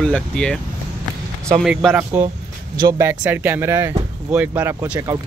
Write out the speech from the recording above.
लगती है। सो हम एक बार आपको जो back side camera है वो एक बार आपको चेकआउट।